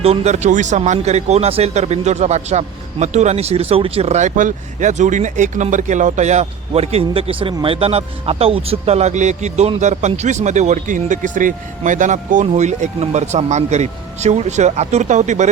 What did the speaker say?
2024चा मानकरी कोण असेल तर बिंजोडचा बादशाह मथुर आणि शिरसवडीची रायफल या जोडीने एक नंबर केला होता या वडकी हिंदकेसरी मैदानात. आता उत्सुकता लागली आहे की 2025मध्ये वडकी हिंदकेसरी मैदानात कोण होईल एक नंबरचा मानकरी. आतुरता होती बरेच.